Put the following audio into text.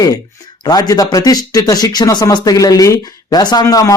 ರಾಜ್ಯದ ಪ್ರತಿಷ್ಠಿತ ಶಿಕ್ಷಣ ಸಂಸ್ಥೆಗಳಲ್ಲಿ ವ್ಯಾಸಂಗ.